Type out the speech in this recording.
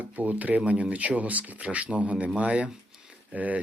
По утриманню нічого страшного немає.